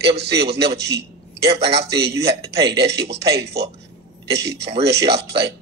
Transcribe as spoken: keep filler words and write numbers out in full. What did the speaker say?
Ever said was never cheap. Everything I said, you had to pay. That shit was paid for. That shit, some real shit I say.